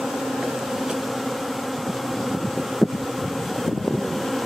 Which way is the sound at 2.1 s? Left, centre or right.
Centre.